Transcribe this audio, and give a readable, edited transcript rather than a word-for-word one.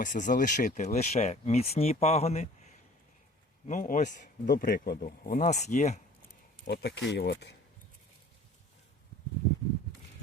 Залишити лише міцні пагони. Ну, ось, до прикладу, у нас є отакий от.